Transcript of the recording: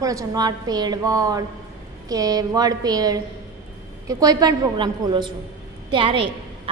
ખોલો છો, Notepad, word કે વર્ડપેડ કે કોઈ પણ પ્રોગ્રામ ખોલો છો ત્યારે.